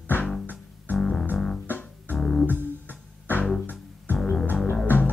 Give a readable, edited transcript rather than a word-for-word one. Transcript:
(no speech)